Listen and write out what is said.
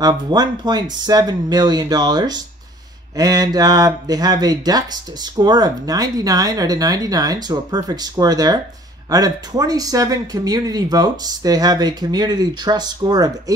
of $1.7 million. And they have a Dext score of 99 out of 99, so a perfect score there. Out of 27 community votes, they have a community trust score of